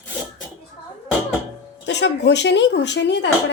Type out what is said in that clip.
তো সব ঘষে নিই, ঘষে নিয়ে তারপরে।